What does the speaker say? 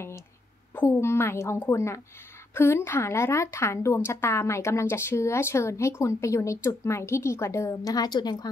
ภูมิใหม่ของคุณน่ะ พื้นฐานและรากฐานดวงชะตาใหม่กำลังจะเชื้อเชิญให้คุณไปอยู่ในจุดใหม่ที่ดีกว่าเดิมนะคะ จุดแห่งความ